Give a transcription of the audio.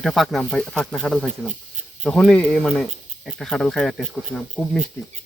একটা ফাঁকনা আম পাই, ফাঁকনা কাঁঠাল পাইছিলাম, তখনই মানে একটা কাঁঠাল খাইয়া টেস্ট করছিলাম, খুব মিষ্টি।